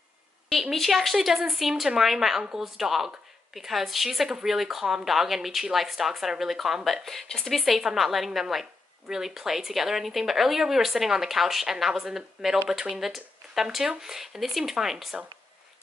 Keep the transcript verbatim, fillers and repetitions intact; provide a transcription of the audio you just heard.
Michi actually doesn't seem to mind my uncle's dog because she's like a really calm dog and Michi likes dogs that are really calm, but just to be safe, I'm not letting them like really play together or anything. But earlier we were sitting on the couch and I was in the middle between the them two and they seemed fine, so.